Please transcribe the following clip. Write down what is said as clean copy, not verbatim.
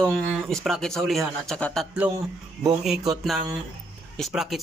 Sprocket sa hulihan at saka tatlong buong ikot ng sprocket.